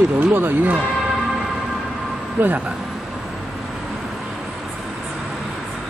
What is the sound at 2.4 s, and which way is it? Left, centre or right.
Speech, right.